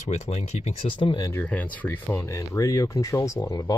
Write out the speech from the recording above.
With lane keeping system and your hands-free phone and radio controls along the bottom.